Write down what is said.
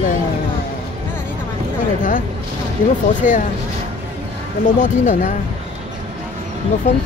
靚啊！翻嚟睇下，有冇火車啊？有冇摩天輪啊？有冇風？